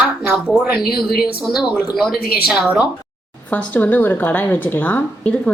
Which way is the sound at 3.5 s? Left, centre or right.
Centre.